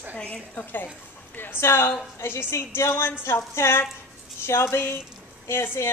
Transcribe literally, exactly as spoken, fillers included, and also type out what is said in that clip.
Megan? Okay. So, as you see, Dylan's Health Tech, Shelby is in.